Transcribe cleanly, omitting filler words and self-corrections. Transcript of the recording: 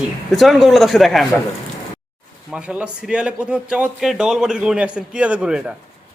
তো চলেন গরুগুলো দর্শক দেখাই আমরা। মাশাআল্লাহ, সিরিয়ালে প্রথমে চমৎকার ডবল বডির গরু নিয়ে আসছেন, কি জাতের গরু এটা?